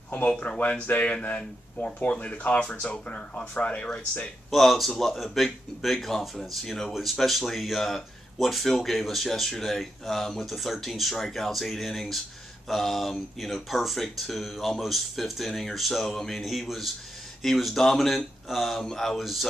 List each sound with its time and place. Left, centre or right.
0.6 s speech: left
4.5 s a man's voice: centre